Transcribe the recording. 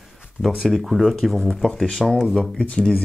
Donc, c'est des couleurs qui vont vous porter chance. Donc, utilisez.